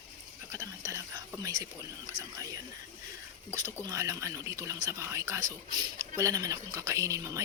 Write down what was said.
Kakatamad talaga pag may sipon, mga kasangkayan. Gusto ko nga lang ano, dito lang sa bahay. Kaso, wala naman akong kakainin mamaya.